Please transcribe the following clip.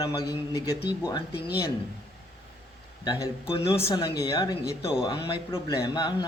Maging negatibo ang tingin. Dahil kuno sa nangyayaring ito, ang may problema ang